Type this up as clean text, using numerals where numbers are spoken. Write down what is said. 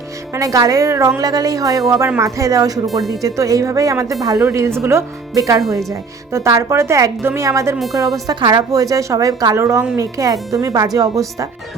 মানে গালের রং লাগালেই হয়, ও আবার মাথায় দেওয়া শুরু করে দিয়েছে। তো এইভাবেই আমাদের ভালো রিলসগুলো বেকার হয়ে যায়। তো তারপরে তো একদমই আমাদের মুখের অবস্থা খারাপ হয়ে যায়, সবাই কালো রং মেখে একদমই বাজে অবস্থা।